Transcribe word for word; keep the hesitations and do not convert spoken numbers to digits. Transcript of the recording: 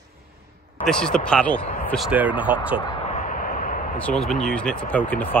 This is the paddle for stirring the hot tub, and someone's been using it for poking the fire.